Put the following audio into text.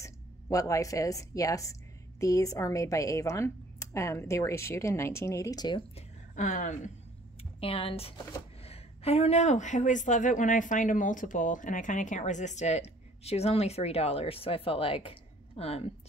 What life is. Yes, these are made by Avon. They were issued in 1982. And I don't know. I always love it when I find a multiple and I kind of can't resist it. She was only $3, so I felt like